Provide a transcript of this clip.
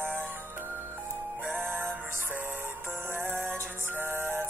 Memories fade, but legends never.